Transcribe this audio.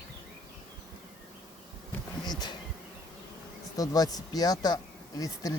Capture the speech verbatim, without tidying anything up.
Від сто двадцять п'ята від.